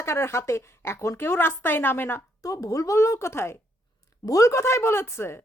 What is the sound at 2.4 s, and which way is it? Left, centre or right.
A woman's voice, left.